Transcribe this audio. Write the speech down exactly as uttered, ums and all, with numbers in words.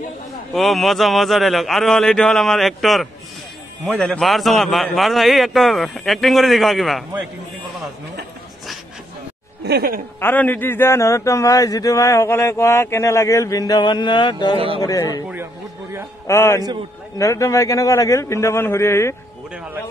অ মজা মজা ডাইলগ। আৰু হ'ল এইটো হ'ল আমাৰ এক্টৰ। মই বাৰ সময় বাৰ এই এক্টৰ এক্টিং কৰি দেখুৱা কিবা। মই এক্টিং কৰিব নাজানো। আৰু নীতিশ দা, নৰোত্তম ভাই, জিতু ভাই, সকলোৱে কোৱা কেনে লাগিল বৃন্দাবন দৰ্শন কৰি আহি? বহুত বঢ়িয়া। অ নৰোত্তম ভাই, কেনেকুৱা লাগিল বৃন্দাবন ঘূৰি আহি? বহুতে ভাল।